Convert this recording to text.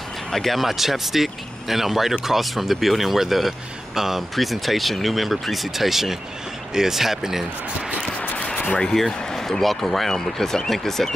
I got my chapstick and I'm right across from the building where the presentation, new member presentation is happening. Right here, to walk around because I think it's at the